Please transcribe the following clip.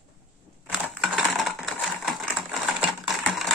(no speech)